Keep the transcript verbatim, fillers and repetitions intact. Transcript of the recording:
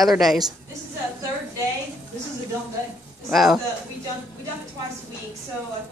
Other days. This is a third day. This is a dump day. Wow. This is the, we dump, we dump it twice a week, so like.